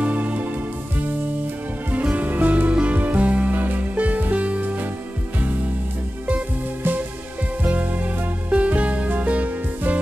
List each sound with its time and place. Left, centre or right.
0.0 s music: right
2.1 s music: right
7.6 s music: right